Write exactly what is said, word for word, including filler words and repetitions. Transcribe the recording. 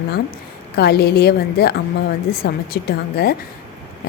காலையிலேயே வந்து அம்மா வந்து சமைச்சிட்டாங்க.